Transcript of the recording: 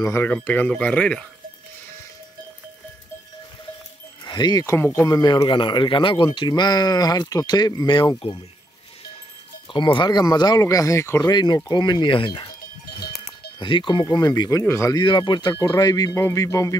No salgan pegando carreras. Ahí es como come mejor ganado. El ganado, contra más alto esté, mejor come. Como salgan matados, lo que hacen es correr y no comen ni hacen nada. Así es como comen bien, coño. Salí de la puerta, correr y bim, bom, bim, bom, bim.